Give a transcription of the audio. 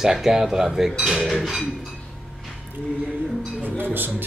Ça cadre avec. Il faut sentir.